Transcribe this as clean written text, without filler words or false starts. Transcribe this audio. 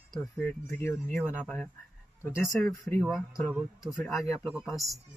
तो फिर वीडियो नहीं बना पाया। तो जैसे भी फ्री हुआ थोड़ा बहुत तो फिर आ गया आप लोगों के पास।